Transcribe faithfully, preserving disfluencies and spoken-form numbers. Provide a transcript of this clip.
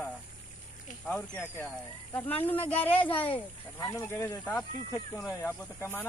और क्या क्या है? काठमांडू में गैरेज है। काठमांडू में गैरेज है तो आप क्यों खेत क्यों रहे? आपको तो कमाना।